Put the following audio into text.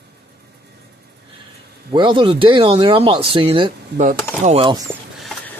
Well, there's a date on there. I'm not seeing it, but oh well.